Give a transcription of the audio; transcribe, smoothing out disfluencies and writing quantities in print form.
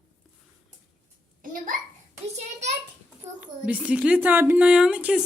Anne bak bir şey de Bisiklet abinin ayağını kes.